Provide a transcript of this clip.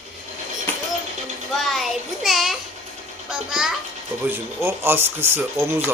Vay, bu ne? Baba. Babacığım, o askısı, omuz.